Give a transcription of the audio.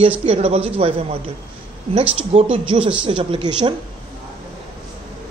ESP8266 Wi-Fi module. Next, go to JuiceSSH application.